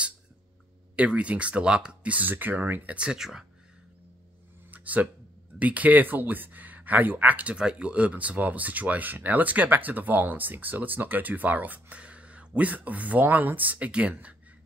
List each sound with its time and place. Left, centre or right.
0.9 s speech: right
3.0 s speech: centre
4.6 s a sound: right
5.6 s speech: right